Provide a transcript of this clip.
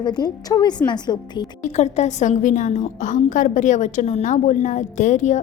વધીએ 26મા શ્લોકથી. કરતા સંગ વિનાનો, અહંકાર ભર્યા વચનો ન બોલનાર, ધૈર્ય.